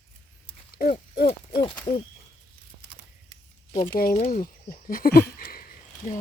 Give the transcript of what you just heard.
อึบอึบอึบอึบปวกใหญ่มั้งนี่